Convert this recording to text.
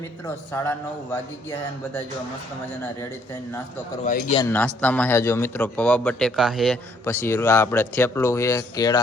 મિત્રો, 9:30 વાગી ગયા છે અને બધા જો મસ્ત મજાના રેડી થઈને નાસ્તો કરવા આવી ગયા. નાસ્તામાં છે જો મિત્રો પૌવા બટેકા છે, પછી આ આપણે થેપલું છે, કેળા.